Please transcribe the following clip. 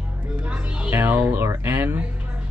L or N.